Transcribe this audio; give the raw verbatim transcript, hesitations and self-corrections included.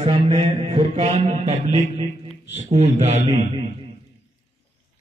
सामने Furqan public school दाली।